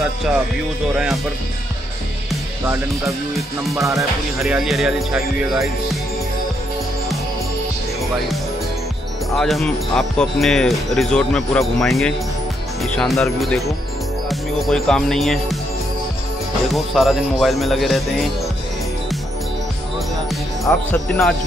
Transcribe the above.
अच्छा व्यूज़ हो रहा है यहाँ पर, गार्डन का व्यू एक नंबर आ रहा है, पूरी हरियाली हरियाली छाई हुई है गाइस। देखो गाइस, आज हम आपको अपने रिजॉर्ट में पूरा घुमाएंगे। ये शानदार व्यू देखो, आदमी को कोई काम नहीं है, देखो सारा दिन मोबाइल में लगे रहते हैं। आप सब दिन आज।